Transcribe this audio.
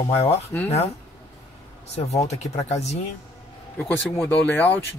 O maior, né? Você volta aqui pra casinha. Eu consigo mudar o layout.